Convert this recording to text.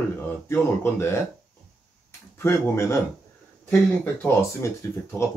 띄워놓을 건데 표에 보면은 tailing factor와 asymmetry factor가.